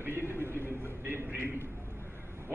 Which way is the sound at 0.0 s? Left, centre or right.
Right.